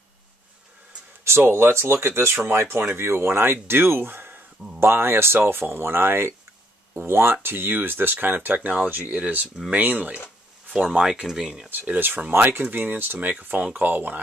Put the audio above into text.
So let's look at this from my point of view. When I do buy a cell phone, when I want to use this kind of technology, it is mainly for my convenience. It is for my convenience to make a phone call when